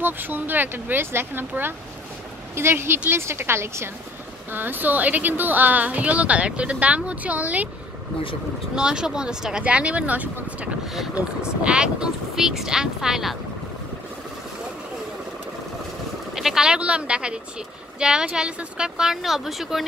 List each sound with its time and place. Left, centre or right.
0.0 s a woman's voice: right
8.7 s speech: centre
16.3 s speech: centre